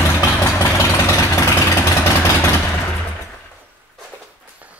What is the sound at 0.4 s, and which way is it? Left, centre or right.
Vehicle, left.